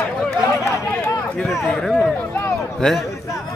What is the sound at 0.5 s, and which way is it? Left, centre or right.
Run, left.